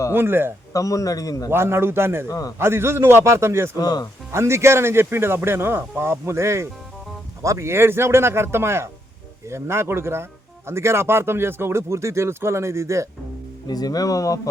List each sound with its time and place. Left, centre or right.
0.1 s a man's voice: right
0.7 s speech: left
1.5 s speech: right
2.2 s speech: left
2.6 s speech: right
3.8 s speech: left
4.3 s speech: right
13.7 s speech: left